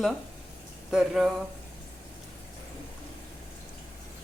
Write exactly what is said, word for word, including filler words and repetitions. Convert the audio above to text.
तर.